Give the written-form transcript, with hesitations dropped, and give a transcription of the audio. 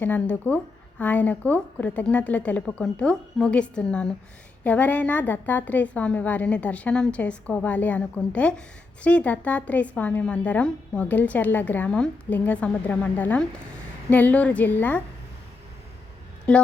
ఇచ్చినందుకు ఆయనకు కృతజ్ఞతలు తెలుపుకుంటూ ముగిస్తున్నాను. ఎవరైనా దత్తాత్రేయ స్వామి వారిని దర్శనం చేసుకోవాలి అనుకుంటే శ్రీ దత్తాత్రేయ స్వామి మందిరం, మొగిలిచెర్ల గ్రామం, లింగసముద్ర మండలం, నెల్లూరు జిల్లాలో.